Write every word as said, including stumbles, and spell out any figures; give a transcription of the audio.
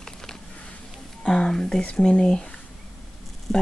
Um, this mini.